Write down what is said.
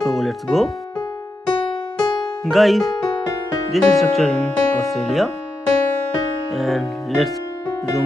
So let's go. Guys, this is structure in Australia, and let's zoom.